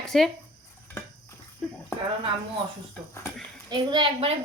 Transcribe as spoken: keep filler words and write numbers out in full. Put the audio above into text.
আছে। কারণ আম্মু অসুস্থ। এগুলো একবারে।